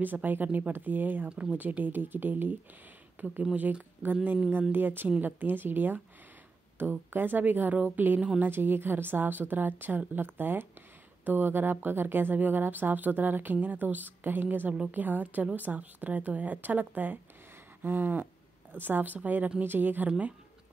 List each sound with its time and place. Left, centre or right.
0.0 s speech: right
1.3 s speech: right
1.6 s speech: right
20.1 s speech: right